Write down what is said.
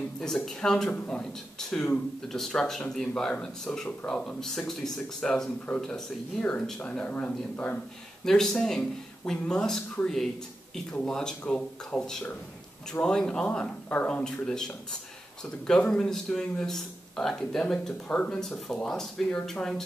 Is a counterpoint to the destruction of the environment, social problems, 66,000 protests a year in China around the environment. And they're saying we must create ecological culture, drawing on our own traditions. So the government is doing this, academic departments of philosophy are trying to